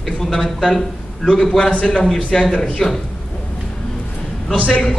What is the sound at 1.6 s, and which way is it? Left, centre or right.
Speech, left.